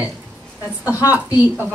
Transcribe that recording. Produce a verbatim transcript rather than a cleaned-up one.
That's the heartbeat of